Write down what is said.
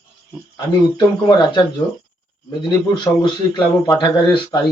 আমি উত্তম কুমার আচার্য, মেদিনীপুর সংঘশ্রী ক্লাব ও পাঠাগারের স্থায়ী।